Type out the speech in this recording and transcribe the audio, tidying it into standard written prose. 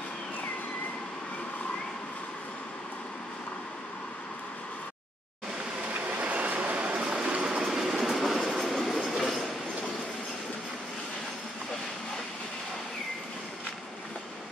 (no speech)